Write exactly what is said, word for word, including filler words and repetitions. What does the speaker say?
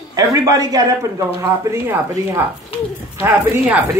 Everybody get up and go hoppity, hoppity, hop. Hoppity, hoppity.